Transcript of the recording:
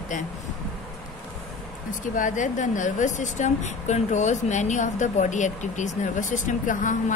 है। उसके बाद है the nervous system controls many of the body activities. Nervous system कहाँ?